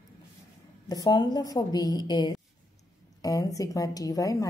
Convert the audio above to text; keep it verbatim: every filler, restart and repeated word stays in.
The formula for B is n sigma T Y.